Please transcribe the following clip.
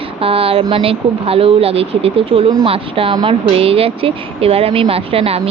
আর মানে খুব ভালোও লাগে খেতে। তো চলুন, মাছটা আমার হয়ে গেছে, এবার আমি মাছটা নামিয়ে।